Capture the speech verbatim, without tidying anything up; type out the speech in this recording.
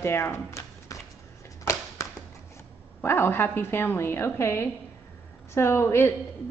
Down. Wow, happy family. Okay. So it.